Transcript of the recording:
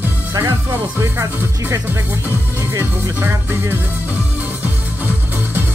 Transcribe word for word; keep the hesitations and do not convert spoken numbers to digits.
Sagan słabo słychać, to ciche są te głośniki, ciche jest w ogóle Sagan w tej wieży.